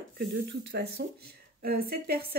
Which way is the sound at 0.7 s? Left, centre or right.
Right.